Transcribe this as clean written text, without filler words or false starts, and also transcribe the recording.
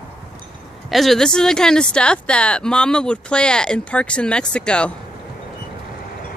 Ezra, this is the kind of stuff that Mama would play at in parks in Mexico.